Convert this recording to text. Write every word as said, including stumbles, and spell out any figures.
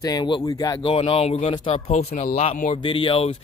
What we got going on. We're gonna start posting a lot more videos.